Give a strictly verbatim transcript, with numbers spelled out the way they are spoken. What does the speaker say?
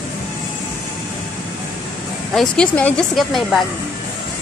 Excuse me, I just get my bag.